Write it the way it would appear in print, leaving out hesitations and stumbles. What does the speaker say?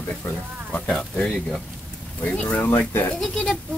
A bit further. Walk out. There you go. Wave it around like that. Is it gonna